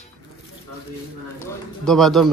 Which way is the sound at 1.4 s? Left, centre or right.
Centre.